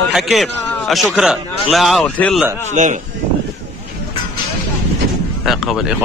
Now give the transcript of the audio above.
Ḥakim, شكرا. الله يعاون، تهلا. Bslama. Aqa-wem الإخوان.